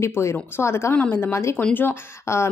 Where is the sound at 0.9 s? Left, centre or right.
Left.